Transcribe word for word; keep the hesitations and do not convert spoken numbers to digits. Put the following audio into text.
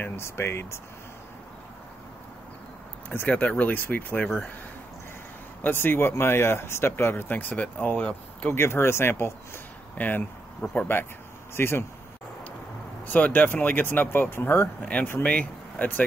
In spades. It's got that really sweet flavor. Let's see what my uh, stepdaughter thinks of it. I'll uh, go give her a sample and report back. See you soon. So it definitely gets an upvote from her and from me. I'd say.